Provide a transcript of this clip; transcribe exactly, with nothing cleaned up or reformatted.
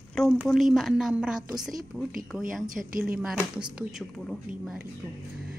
Rumpun lima enam ratus ribu digoyang jadi lima ratus tujuh puluh lima ribu.